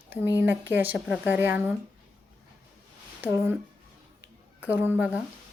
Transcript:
तुम्ही नक्की अशा प्रकारे आणून तळून करून बघा.